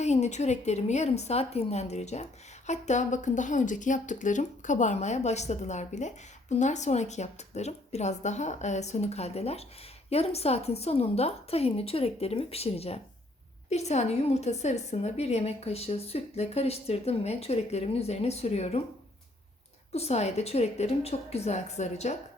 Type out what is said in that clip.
Tahinli çöreklerimi yarım saat dinlendireceğim. Hatta bakın daha önceki yaptıklarım kabarmaya başladılar bile. Bunlar sonraki yaptıklarım biraz daha sönük haldeler. Yarım saatin sonunda tahinli çöreklerimi pişireceğim. Bir tane yumurta sarısını bir yemek kaşığı sütle karıştırdım ve çöreklerimin üzerine sürüyorum. Bu sayede çöreklerim çok güzel kızaracak.